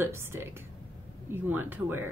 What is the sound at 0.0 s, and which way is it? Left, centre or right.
Speech, centre.